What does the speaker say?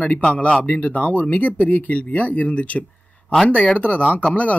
நடிப்பாங்களா அப்படின்றது தான் ஒரு மிகப்பெரிய கேள்வியா இருந்துச்சு. அந்த இடத்துல தான் கமலஹாசன்.